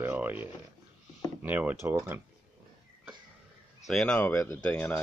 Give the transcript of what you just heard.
Oh yeah, now we're talking. So you know about the DNA.